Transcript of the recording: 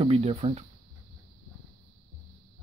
Could be different.